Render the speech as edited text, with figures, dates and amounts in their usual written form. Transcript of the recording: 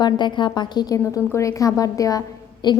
দেখা, পাখিকে নতুন করে খাবার দেওয়া।